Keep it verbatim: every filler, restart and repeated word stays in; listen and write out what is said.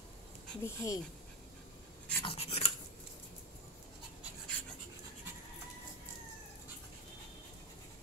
Behave.